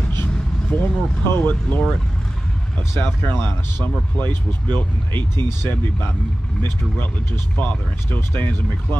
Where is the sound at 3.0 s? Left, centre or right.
Left.